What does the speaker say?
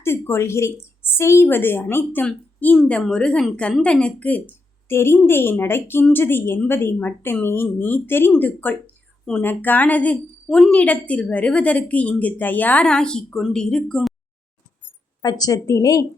கொள்கிறேன். செய்வது அனைத்தும் இந்த முருகன் கந்தனுக்கு தெரிந்தே நடக்கின்றது என்பதை மட்டுமே நீ தெரிந்து கொள். உனக்கானது உன்னிடத்தில் வருவதற்கு இங்கு தயாராகி கொண்டிருக்கும் பட்சத்திலே.